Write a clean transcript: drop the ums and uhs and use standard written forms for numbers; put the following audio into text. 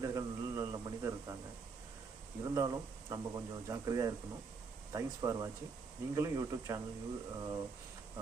நல்ல நல்ல மனிதர் இருக்காங்க. இருந்தாலும் நம்ம கொஞ்சம் ஜாக்கிரதையாக இருக்கணும். Thanks for வாட்சிங். நீங்களும் யூடியூப் சேனல்.